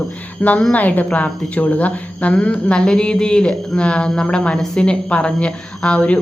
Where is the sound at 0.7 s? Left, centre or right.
Left.